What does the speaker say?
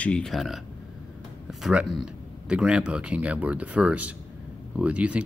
She kind of threatened the grandpa, King Edward I. Well, do you think